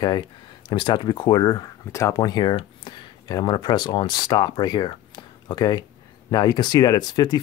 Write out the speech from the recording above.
Okay, let me stop the recorder. Let me tap on here, and I'm going to press on stop right here. Okay, now you can see that it's 50.